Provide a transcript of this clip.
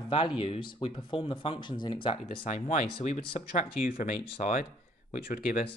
Values, we perform the functions in exactly the same way. So we would subtract u from each side, which would give us